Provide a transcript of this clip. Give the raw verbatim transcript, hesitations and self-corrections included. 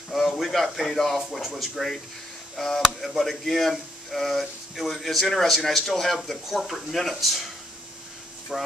Uh, we got paid off, which was great. Um, but again, uh, it was, it's interesting. I still have the corporate minutes from.